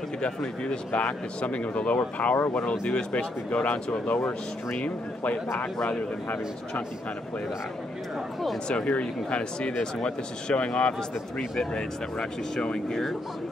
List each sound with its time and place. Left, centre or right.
1.4 s speech: left
8.6 s speech: left
11.0 s speech: centre